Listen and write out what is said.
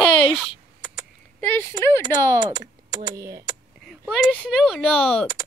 There's Snoop Dogg. Where he at? Where is Snoop Dogg?